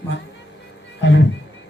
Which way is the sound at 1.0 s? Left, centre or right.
Left.